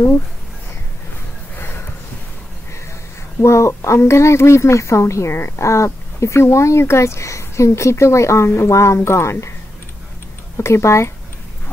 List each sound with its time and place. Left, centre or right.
3.3 s a woman's voice: left
10.6 s a woman's voice: left